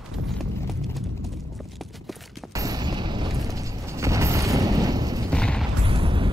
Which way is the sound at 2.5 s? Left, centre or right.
Centre.